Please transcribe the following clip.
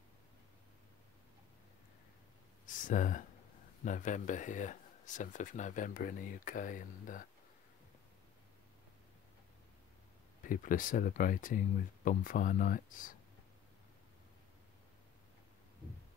It's November here, 7th of November in the UK, and people are celebrating with bonfire nights.